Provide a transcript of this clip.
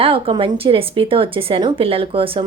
ఒక మంచి రెసిపీతో వచ్చేసాను పిల్లల కోసం.